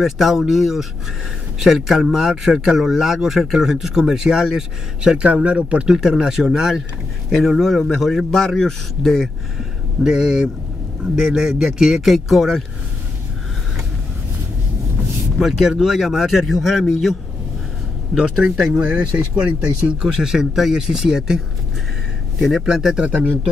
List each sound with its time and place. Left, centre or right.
0.0 s speech: centre
15.3 s speech: centre
18.7 s speech: right; by 21.4 s centre
22.4 s speech: centre